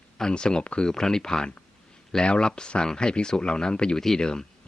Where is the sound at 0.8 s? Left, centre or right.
Centre.